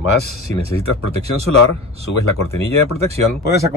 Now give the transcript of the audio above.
Más, si necesitas protección solar, subes la cortinilla de protección, puedes